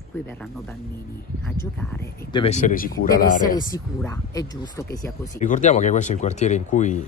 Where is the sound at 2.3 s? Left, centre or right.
Centre.